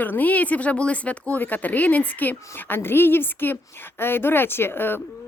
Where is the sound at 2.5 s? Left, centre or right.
Left.